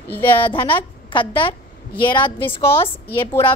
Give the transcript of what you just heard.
धनक, खद्दर, ये रहा विस्कोस, ये पूरा।